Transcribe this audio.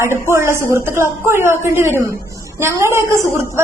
അടുപ്പമുള്ള സുഹൃത്തുക്കളൊക്കെ ഒഴിവാക്കേണ്ടി വരും. ഞങ്ങളുടെയൊക്കെ സുഹൃത്ത്.